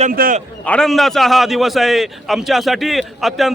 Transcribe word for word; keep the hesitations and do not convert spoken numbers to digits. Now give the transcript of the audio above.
अत्यंत आनंदाचा हा दिवस आहे आमच्यासाठी अत्यंत.